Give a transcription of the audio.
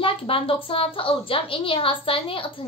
Ki ben 96 alacağım. En iyi hastaneye atanacağım.